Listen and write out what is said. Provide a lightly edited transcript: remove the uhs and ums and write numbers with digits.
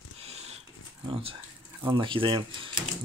Hát, annak idején.